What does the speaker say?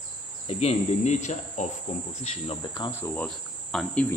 Again, the nature of composition of the council was uneven.